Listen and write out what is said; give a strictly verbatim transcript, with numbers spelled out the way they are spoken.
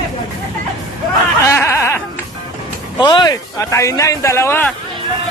Hoy, patay na yung dalawa.